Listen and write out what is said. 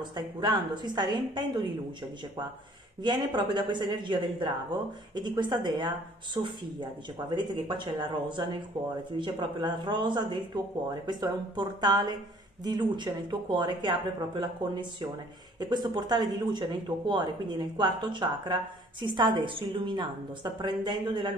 Stai curando, si sta riempendo di luce, dice qua. Viene proprio da questa energia del drago e di questa dea Sofia, dice qua. Vedete che qua c'è la rosa nel cuore, ti dice proprio la rosa del tuo cuore. Questo è un portale di luce nel tuo cuore che apre proprio la connessione. E questo portale di luce nel tuo cuore, quindi nel quarto chakra, si sta adesso illuminando, sta prendendo della